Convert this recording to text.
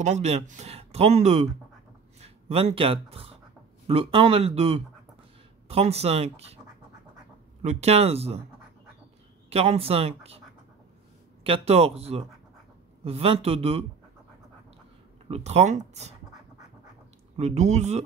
Commence bien. 32, 24, le 1, on a le 2, 35, le 15, 45, 14, 22, le 30, le 12.